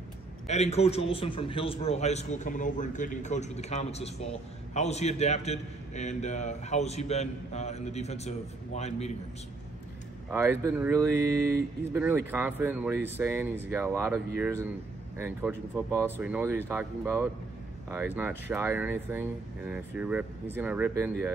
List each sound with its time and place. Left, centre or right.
0.5 s a man's voice: left
10.3 s speech: centre